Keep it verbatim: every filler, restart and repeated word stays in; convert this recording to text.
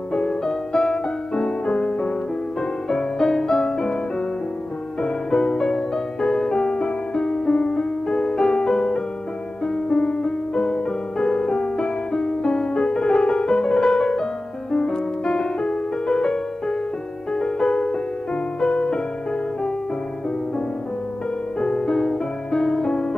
(no speech)